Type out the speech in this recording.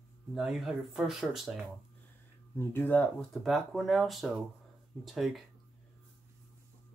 Now you have your first shirt stay on. And you do that with the back one now, so you take